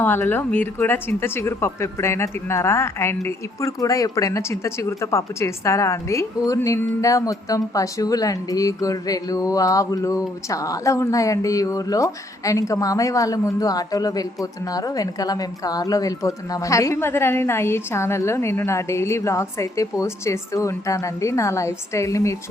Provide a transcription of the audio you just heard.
వాళ్ళలో మీరు కూడా చింత చిగురు పప్పు ఎప్పుడైనా తిన్నారా? అండ్ ఇప్పుడు కూడా ఎప్పుడైనా చింత చిగురుతో పప్పు చేస్తారా అండి? ఊరు నిండా మొత్తం పశువులండి, గొర్రెలు, ఆవులు చాలా ఉన్నాయండి ఈ ఊర్లో. అండ్ ఇంకా మామయ్య వాళ్ళు ముందు ఆటోలో వెళ్ళిపోతున్నారు, వెనకాల మేము కార్లో వెళ్ళిపోతున్నామండి. హ్యాపీ మదర్ అని నా ఈ ఛానల్లో నేను నా డైలీ వ్లాగ్స్ అయితే పోస్ట్ చేస్తూ ఉంటానండి. నా లైఫ్ స్టైల్ని మీరు